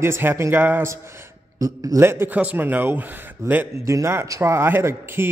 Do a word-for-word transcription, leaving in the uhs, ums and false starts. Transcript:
This happened, guys, let the customer know. Let do not try. I had a kid.